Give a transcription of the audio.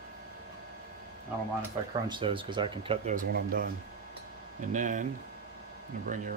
I don't mind if I crunch those because I can cut those when I'm done. And then I'm gonna bring you